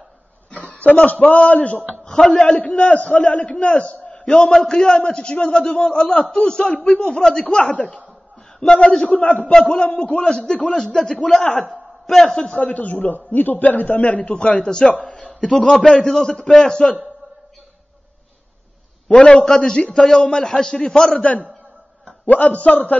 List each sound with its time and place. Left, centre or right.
0.5 s a man's voice: left
2.0 s a man's voice: left
2.4 s a man's voice: left
4.5 s a man's voice: left
7.4 s a man's voice: left
9.0 s a man's voice: left
10.2 s a man's voice: left
12.6 s a man's voice: left
15.6 s a man's voice: centre
19.0 s a man's voice: left
21.1 s a man's voice: left